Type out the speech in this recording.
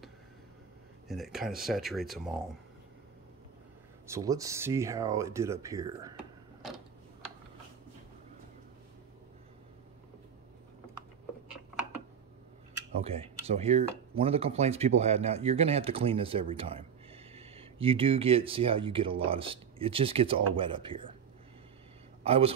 And it kind of saturates them all. So let's see how it did up here. Okay, so here, one of the complaints people had, now you're going to have to clean this every time. You do get, see how you get a lot of, it just gets all wet up here. I was